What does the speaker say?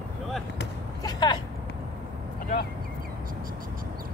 球位。阿哥。